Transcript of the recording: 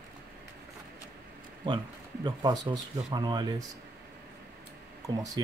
Bueno, los pasos, los manuales, como siempre.